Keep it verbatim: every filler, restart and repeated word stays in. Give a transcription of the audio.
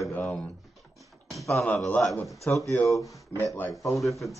Um, found out a lot. Went to Tokyo, met like four different.